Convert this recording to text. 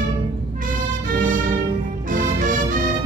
(no speech)